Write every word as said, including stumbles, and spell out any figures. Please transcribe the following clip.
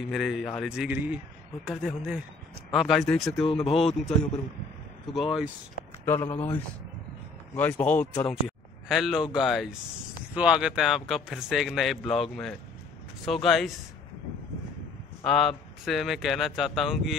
मेरे यार जिगरी वो करते होंगे। आप गाइस देख सकते हो मैं बहुत ऊंचाइयों पर हूँ। तो गाइस डर लग रहा गाइस, गाइस बहुत ज़्यादा ऊंची। हेलो गाइस, स्वागत है आपका फिर से एक नए ब्लॉग में। सो गाइस आपसे मैं कहना चाहता हूँ कि।